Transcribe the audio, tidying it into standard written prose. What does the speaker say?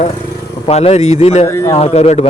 പല രീതിയിൽ ആൾക്കാരുമായിട്ട്.